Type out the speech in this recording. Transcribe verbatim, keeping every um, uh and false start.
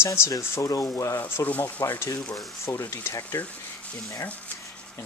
Sensitive photo, uh, photomultiplier tube or photo detector in there. And